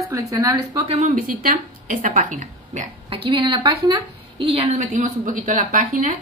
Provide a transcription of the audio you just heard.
Coleccionables Pokémon, visita esta página. Vean, aquí viene la página y ya nos metimos un poquito a la página.